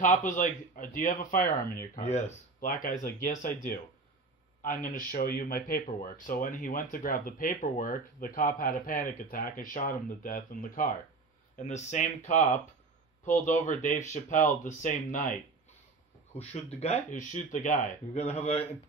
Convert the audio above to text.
Cop was like, "Do you have a firearm in your car?" Yes. Black guy's like, "Yes, I do. I'm going to show you my paperwork." So when he went to grab the paperwork, the cop had a panic attack and shot him to death in the car. And the same cop pulled over Dave Chappelle the same night. Who shoot the guy? Who shoot the guy. You're gonna have a